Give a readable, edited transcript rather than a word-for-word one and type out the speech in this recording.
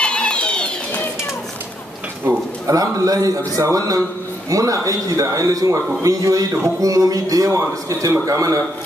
To alhamdulillah, a bisa wannan muna aiki da ainihin wato ƙungiyoyi da hukumomi da yawa wanda suke taimaka mana.